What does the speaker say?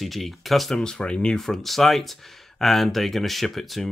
Customs for a new front sight, and they're going to ship it to